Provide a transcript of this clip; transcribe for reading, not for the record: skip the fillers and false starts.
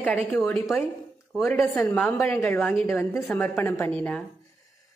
கடைக்கு ஓடி போய் ஒரு டசன் மாம்பழங்கள் வாங்கிட்டு வந்து சமர்ப்பணம் பண்ணினா.